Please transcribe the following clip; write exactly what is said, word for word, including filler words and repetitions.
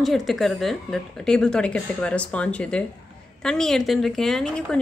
எடுத்துக்கிறது, இந்த டேபிள் துடைக்கிறதுக்கு வர ஸ்பாஞ்ச் இது. தண்ணி எடுத்துன்னு இருக்கேன். நீங்கள் கொஞ்சம்.